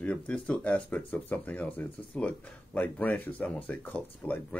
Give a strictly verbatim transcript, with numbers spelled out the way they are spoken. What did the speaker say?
There's still aspects of something else. It's still like, like branches. I won't say cults, but like branches.